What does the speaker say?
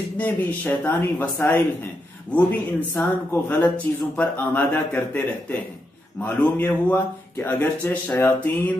जितने भी शैतानी वसाइल हैं वो भी इंसान को गलत चीजों पर आमादा करते रहते हैं। मालूम यह हुआ कि अगरचे शयातीन।